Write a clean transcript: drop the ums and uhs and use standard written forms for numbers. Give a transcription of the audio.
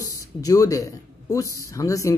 উসজুদ, উস Hamza scene.